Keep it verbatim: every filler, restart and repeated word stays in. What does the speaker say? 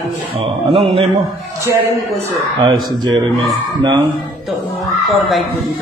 Oh, anong name mo? Jeremy po, sir. Ay, si Jeremy. Nang? To, tour guide po dito.